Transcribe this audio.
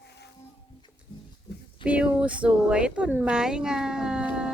วิวสวยต้นไม้งา